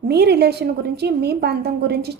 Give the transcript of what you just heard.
మీ relation గురించి, మీ బంధం గురించి.